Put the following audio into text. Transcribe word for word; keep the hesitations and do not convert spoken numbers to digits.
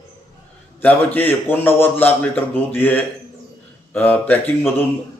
त्यापैकी एकोणनव्वद लाख लिटर दूध हे अ, पॅकिंगमधून.